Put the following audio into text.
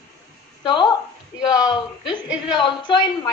So this is also in